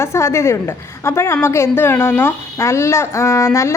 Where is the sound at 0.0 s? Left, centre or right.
Left.